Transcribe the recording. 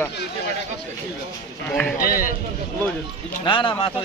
না না মাছ।